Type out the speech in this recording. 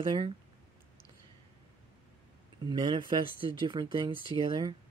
Manifested different things together.